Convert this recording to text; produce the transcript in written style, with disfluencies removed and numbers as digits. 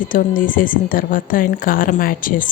తీసేసిన తర్వాత అండ్ కారం యాడ్.